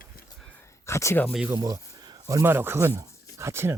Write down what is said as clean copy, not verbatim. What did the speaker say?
가치가 뭐 이거 뭐 얼마나 그건 가치는.